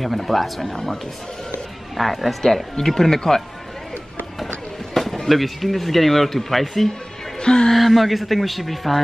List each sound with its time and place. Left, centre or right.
0.0 s speech: centre
2.0 s speech: centre
4.9 s speech: centre
7.3 s speech: centre
7.7 s speech: centre